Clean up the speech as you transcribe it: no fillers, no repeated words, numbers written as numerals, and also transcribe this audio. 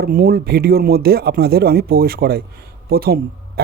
মূল ভিডিওর মধ্যে আপনাদের আমি প্রবেশ করাই। প্রথম।